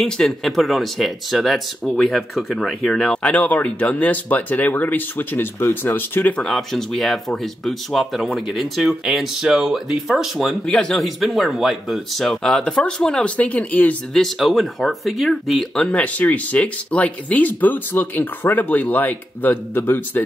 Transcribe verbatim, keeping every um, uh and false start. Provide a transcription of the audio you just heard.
Kingston and put it on his head. So that's what we have cooking right here. Now, I know I've already done this, but today we're gonna be switching his boots. Now, there's two different options we have for his boot swap that I wanna get into. And so the first one, you guys know he's been wearing white boots. So uh, the first one I was thinking is this Owen Hart figure, the Unmatched Series six. Like, these boots look incredibly like the, the boots that